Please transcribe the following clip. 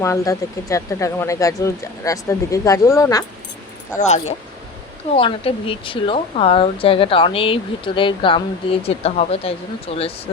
মালদা থেকে 4টে টাকা, মানে গাজল রাস্তার দিকে, গাজলও না, তারও আগে। তো অনেকটা ভিড় ছিল, আর জায়গাটা অনেক ভিতরে গ্রাম দিয়ে যেতে হবে, তাই জন্য চলে এসেছিলাম।